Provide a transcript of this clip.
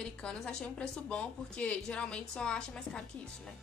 Americanas. Achei um preço bom, porque geralmente só acha mais caro que isso, né?